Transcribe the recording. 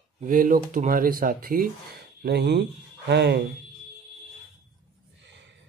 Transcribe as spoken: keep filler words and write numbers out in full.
वे लोग तुम्हारे साथी नहीं हैं।